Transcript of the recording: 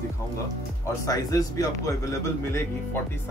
दिखाऊंगा और साइजेस भी आपको अवेलेबल मिलेगी। 40।